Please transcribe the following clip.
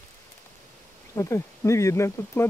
Что-то не видно тут плоды.